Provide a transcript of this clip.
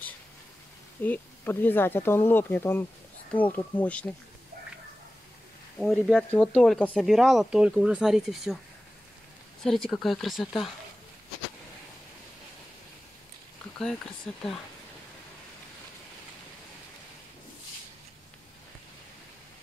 И подвязать, а то он лопнет, он ствол тут мощный. Ой, ребятки, вот только собирала, только уже, смотрите, все. Смотрите, какая красота. Какая красота.